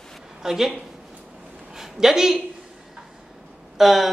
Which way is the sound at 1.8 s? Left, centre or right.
Centre.